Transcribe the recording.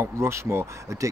Rushmore, a